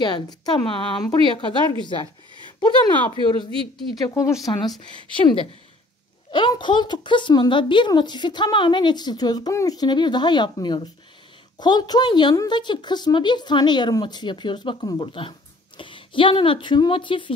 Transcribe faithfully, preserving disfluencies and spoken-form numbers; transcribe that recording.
Geldik. Tamam, buraya kadar güzel. Burada ne yapıyoruz diyecek olursanız, şimdi ön koltuk kısmında bir motifi tamamen eksiltiyoruz. Bunun üstüne bir daha yapmıyoruz. Koltuğun yanındaki kısmı bir tane yarım motif yapıyoruz. Bakın burada. Yanına tüm motif.